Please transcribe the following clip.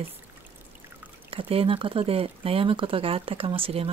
す。家庭のことで悩むことがあったかもしれま